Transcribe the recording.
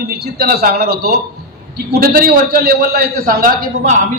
निश्चित त्यांना सांगणार होतो की कुठेतरी वरच्या लेवलला येते सांगा की बाबा आम्ही.